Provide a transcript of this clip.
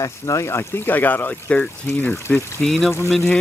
Last night, I think I got like 13 or 15 of them in here.